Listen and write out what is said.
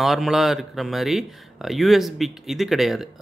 நார்மலாக இருக்கிற மாதிரி யூஎஸ்பி இது கிடையாது.